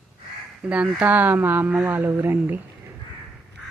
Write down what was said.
ఇదంతా మా అమ్మ వాళ్ళ ఊరండి.